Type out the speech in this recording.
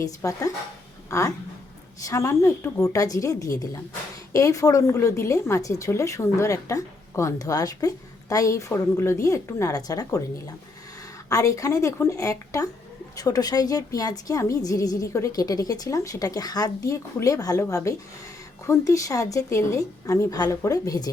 তেজপাতা আর সামান্য একটু গোটা জিরে দিয়ে দিলাম। এই ফোড়নগুলো দিলে মাছের ঝোলে সুন্দর একটা গন্ধ আসবে, তাই এই ফোড়নগুলো দিয়ে একটু নাড়াচাড়া করে নিলাম। আর এখানে দেখুন একটা ছোটো সাইজের পেঁয়াজকে আমি ঝিরিঝিরি করে কেটে রেখেছিলাম, সেটাকে হাত দিয়ে খুলে ভালোভাবে খুন্তির সাহায্যে তেলে আমি ভালো করে ভেজে।